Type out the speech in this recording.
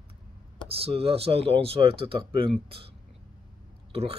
Ze zouden ons 25 punt terug.